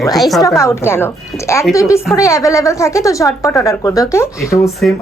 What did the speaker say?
Stock out কেন? এক দুই পিস করে অ্যাভেলেবেল থাকে, তো ঝটপট অর্ডার করবে, ওকে? এটাও সেম।